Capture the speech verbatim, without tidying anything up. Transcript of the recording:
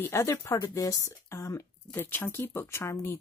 The other part of this, um, the chunky book charm needs